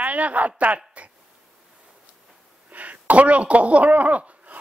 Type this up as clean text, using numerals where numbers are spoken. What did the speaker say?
会えなかったって。この心の。